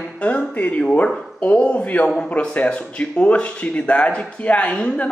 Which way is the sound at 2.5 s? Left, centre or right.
Left.